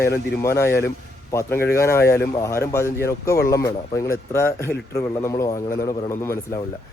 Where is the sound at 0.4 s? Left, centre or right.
Centre.